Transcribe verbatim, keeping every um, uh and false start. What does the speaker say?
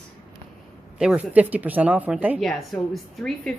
They were fifty percent off, weren't they? Yeah, so it was three fifty.